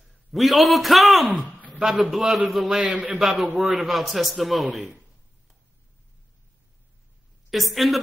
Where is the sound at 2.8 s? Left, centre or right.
Right.